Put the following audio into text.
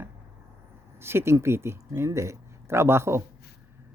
Sitting pretty. Hindi. Trabaho.